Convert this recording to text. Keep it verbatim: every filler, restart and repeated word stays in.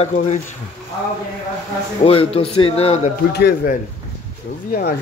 A corrente. Oi, eu tô sem nada. Por quê, velho? Eu viajo.